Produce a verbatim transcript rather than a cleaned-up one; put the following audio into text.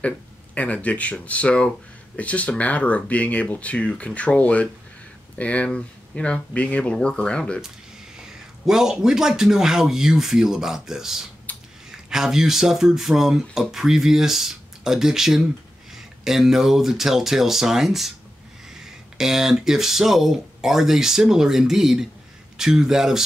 an, an addiction. So it's just a matter of being able to control it and, you know, being able to work around it. Well, we'd like to know how you feel about this. Have you suffered from a previous addiction and know the telltale signs? And if so, are they similar indeed to that of